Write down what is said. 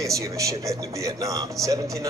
You have a ship heading to Vietnam. 17.